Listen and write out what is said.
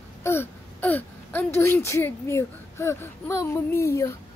I'm doing treadmill. Mamma mia.